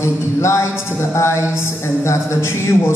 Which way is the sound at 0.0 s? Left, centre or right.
Left.